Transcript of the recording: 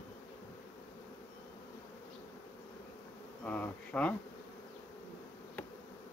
Așa.